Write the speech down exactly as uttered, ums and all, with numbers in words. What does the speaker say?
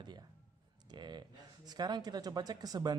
Dia. Oke, sekarang kita coba cek ke.